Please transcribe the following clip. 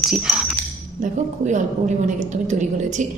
দেখো খুবই অল্প পরিমাণে কিন্তু আমি তৈরি করেছি।